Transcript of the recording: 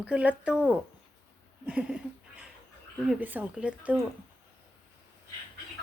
ขึ้นรถตู้ พี่หมีไปส่งขึ้นรถตู้